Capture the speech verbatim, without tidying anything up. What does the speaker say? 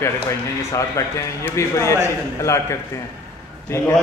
प्यारे भाई हैं, ये साथ बैठे हैं, ये भी बड़ी अच्छी अलाक करते हैं, ठीक है।